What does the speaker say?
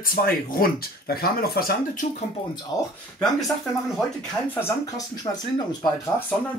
2 rund. Da kam ja noch Versand dazu, kommt bei uns auch. Wir haben gesagt, wir machen heute keinen Versandkostenschmerzlinderungsbeitrag, sondern